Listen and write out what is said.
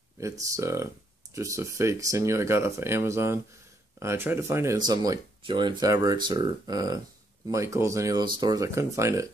It's just a fake sinew I got off of Amazon. I tried to find it in some like Joann Fabrics or Michael's, any of those stores. I couldn't find it.